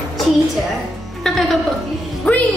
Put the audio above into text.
Cheetah. Green.